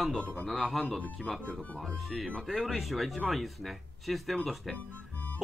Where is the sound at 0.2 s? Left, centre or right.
Left.